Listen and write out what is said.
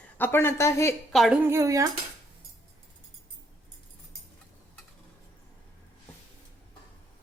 आपण आता हे काढून घेऊया.